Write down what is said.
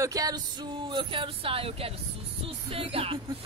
Eu quero su, eu quero sa, eu quero sossegar.